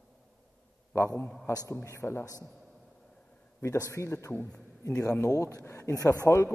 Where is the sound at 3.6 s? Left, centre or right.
Left.